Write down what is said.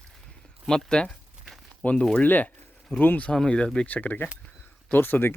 ಮತ್ತು ಒಂದು ಒಳ್ಳೆ ರೂಮ್ ಸಹ ಇದೆ ವೀಕ್ಷಕರಿಗೆ ತೋರಿಸೋದಕ್ಕೆ.